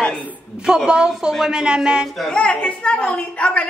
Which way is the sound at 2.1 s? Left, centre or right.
Centre.